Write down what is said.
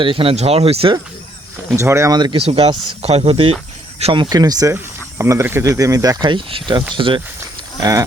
এখানে ঝড় হয়েছে, ঝড়ে আমাদের কিছু গাছ ক্ষয়ক্ষতি সম্মুখীন হয়েছে। আপনাদেরকে যদি আমি দেখাই, সেটা হচ্ছে যে